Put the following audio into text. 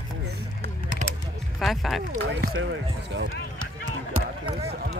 5-5. Let's go. You got this.